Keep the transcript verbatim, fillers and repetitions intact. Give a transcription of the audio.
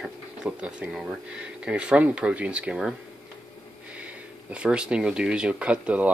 Flip the thing over. Coming from the protein skimmer, the first thing you'll do is you'll cut the